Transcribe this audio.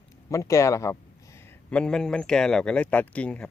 มันแก่แล้วครับ มันแก่แล้วก็เลยตัดกิ่งครับ